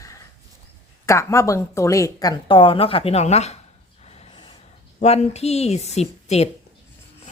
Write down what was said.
กะมาเบิงตัวเลขกันต่อเนาะค่ะพี่น้องเนาะ วันที่17